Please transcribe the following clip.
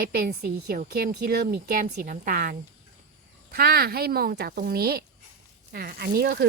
เป็นสีเขียวเข้มที่เริ่มมีแก้มสีน้ำตาล ถ้าให้มองจากตรงนี้ อันนี้ก็คือ